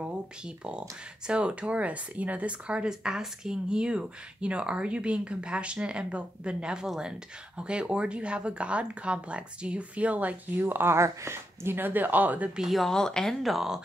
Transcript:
People. So Taurus, you know, this card is asking you, you know, are you being compassionate and benevolent? Okay. Or do you have a God complex? Do you feel like you are, you know, the be all end all?